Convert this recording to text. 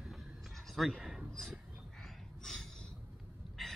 3.